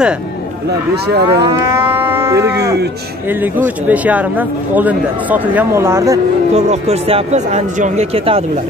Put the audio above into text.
Bular 5,5, 53. 53, 5,5dan olindi. Sotilgan mollarni ko'proq ko'rsatyapmiz. Andijonga ketadi bular.